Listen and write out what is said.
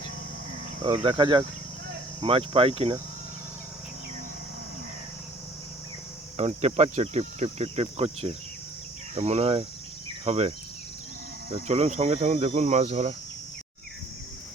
তো দেখা যাক মাছ পাই কিনা। এখন টেপাচ্ছে, টিপ টিপ টিপ টিপ করছে, তো মনে হয় হবে। তো চলুন সঙ্গে থাকুন, দেখুন মাছ ধরা।